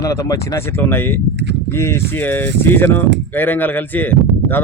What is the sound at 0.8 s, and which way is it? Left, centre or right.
Speech, left.